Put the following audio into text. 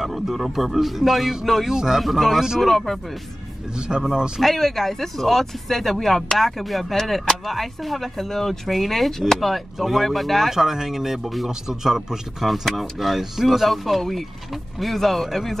I don't do it on purpose. No, you do it on purpose. It just happened on sleep. Anyway, guys, this is all to say that we are back and we are better than ever. I still have like a little drainage, but don't worry about that. We're gonna try to hang in there, but we're gonna still try to push the content out, guys. We was out for a week. We was out, and we was